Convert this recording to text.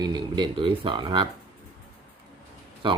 1ไปเด่นตัวที่ 2 นะครับ